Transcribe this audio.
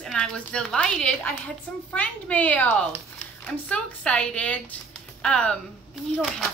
And I was delighted I had some friend mail. I'm so excited. And you don't have